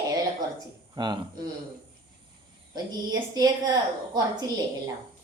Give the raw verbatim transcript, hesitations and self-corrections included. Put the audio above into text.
വില കുറച്ച്. ആ. ഉം. ഇപ്പൊ G S T ഒക്കെ കുറച്ചില്ലേ എല്ലാം.